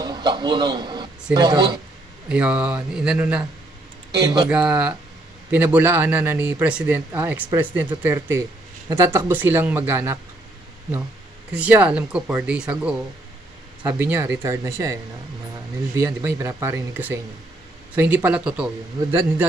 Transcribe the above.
Takbo ng Senador. Ayun, inano na. Kumbaga, pinabulaan na ni ex-President Duterte, natatakbo silang mag-anak, no? Kasi siya, alam ko, 4 days ago, sabi niya, retired na siya eh, na nilbihan, di ba, yung pinaparinig ko sa inyo. So, hindi pala totoo yun.